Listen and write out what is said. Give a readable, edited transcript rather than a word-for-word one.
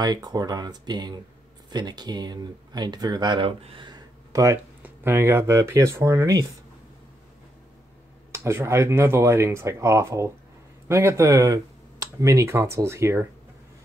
Cord on it's being finicky, and I need to figure that out. But then I got the PS4 underneath. I know the lighting's like awful. Then I got the mini consoles here.